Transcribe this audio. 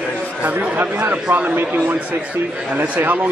Have you had a problem making 160? And let's say, how long